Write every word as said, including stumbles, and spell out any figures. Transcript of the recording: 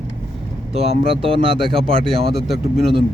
তো আমরা তো না দেখা পার্টি, আমাদের তো একটু বিনোদন।